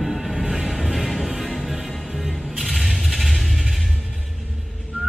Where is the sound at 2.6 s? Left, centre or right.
Centre.